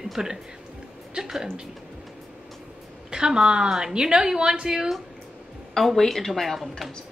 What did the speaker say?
Just put Umji. Come on, you know you want to. I'll wait until my album comes.